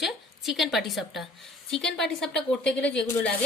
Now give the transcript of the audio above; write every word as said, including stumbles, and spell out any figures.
Chicken পাটিসাপটা। Chicken পাটিসাপটা করতে গেলে যেগুলো লাগে।